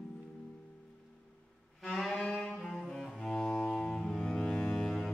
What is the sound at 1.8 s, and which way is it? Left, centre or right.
Music, centre.